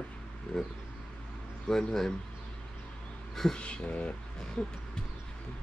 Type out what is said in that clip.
Yeah. Blenheim. Shit.